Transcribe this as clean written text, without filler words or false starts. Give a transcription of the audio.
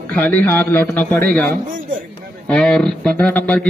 खाली हाथ लौटना पड़ेगा। और 15 नंबर की।